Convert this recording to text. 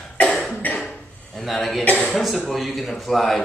And that again is a principle you can apply.